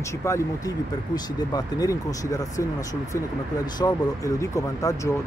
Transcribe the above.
Principali motivi per cui si debba tenere in considerazione una soluzione come quella di Sorbolo, e lo dico a vantaggio